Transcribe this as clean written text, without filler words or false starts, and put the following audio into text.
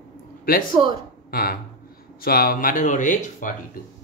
Plus 4. So மதரோட age 42.